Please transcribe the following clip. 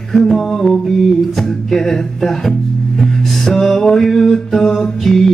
雲を見つけた。そういう時。